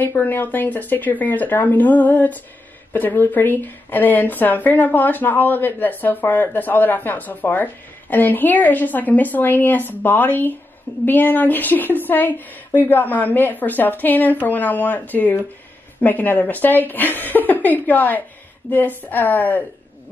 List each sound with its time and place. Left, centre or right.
0.0 s speech: left